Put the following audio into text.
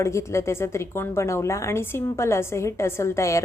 घेतलं, त्याचा त्रिकोण बनवला आणि सिंपल असं हे टसल तयार.